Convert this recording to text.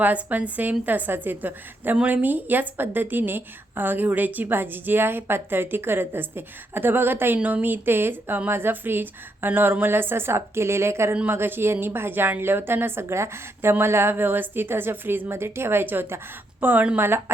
वास पण सेम तसाच येतो. त्यामुळे मी याच पद्धतीने घेवड्याची भाजी जी आहे पातळ ती करत असते. आता बघा ताईंनो, मी इथे माझा फ्रीज नॉर्मल असा साफ केलेला आहे, कारण मगाशी यांनी भाज्या आणल्या होत्या ना सगळ्या, त्या मला व्यवस्थित अशा फ्रीजमध्ये ठेवायच्या होत्या. पण मला